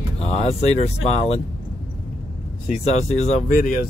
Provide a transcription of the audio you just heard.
Oh, I seen her smiling. She saw she was on video.